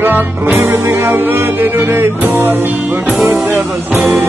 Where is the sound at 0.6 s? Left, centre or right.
Right.